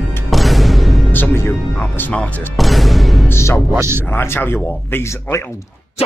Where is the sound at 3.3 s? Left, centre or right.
Left.